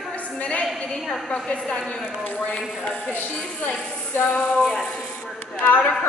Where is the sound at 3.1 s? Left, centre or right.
Left.